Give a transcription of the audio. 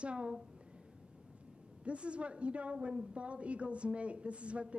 So this is what, you know, when bald eagles mate, this is what they